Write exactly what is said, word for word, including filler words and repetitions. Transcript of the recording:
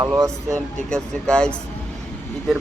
ভালো আছেন। ঠিক আছে গাইস, ঈদের।